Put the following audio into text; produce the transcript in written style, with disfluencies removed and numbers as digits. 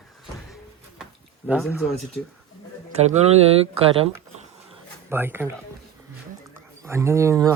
Licence വാങ്ങിച്ചിട്ട്. താല്പര്യം കരം വായിക്കണ്ട. വന്യജീവി.